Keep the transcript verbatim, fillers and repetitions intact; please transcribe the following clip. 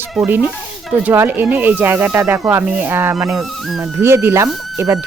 পড়িনি। তো জল এনে এই জায়গাটা দেখো আমি মানে ধুয়ে দিলাম। এবার।